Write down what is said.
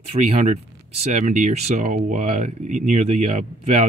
370 or so near the Valley.